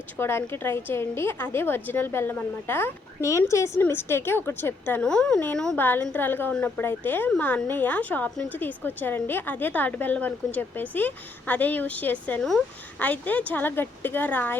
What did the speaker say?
తెచ్చుకోవడానికి ట్రై చేయండి. అదే ఒరిజినల్ బెల్లం అనమాట. నేను చేసిన మిస్టేకే ఒకటి చెప్తాను. నేను బాలింతరాలుగా ఉన్నప్పుడైతే మా అన్నయ్య షాప్ నుంచి తీసుకొచ్చారండి. అదే తాటి బెల్లం అనుకుని చెప్పేసి అదే యూజ్ చేశాను. అయితే చాలా గట్టిగా రాయి.